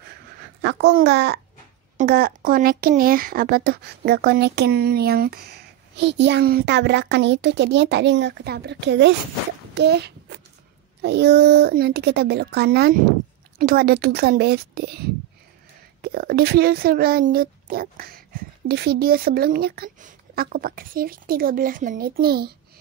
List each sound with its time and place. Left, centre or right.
0.6 s speech: right
9.8 s a sound: right
11.0 s speech: right